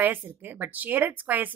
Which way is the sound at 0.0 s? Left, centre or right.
Right.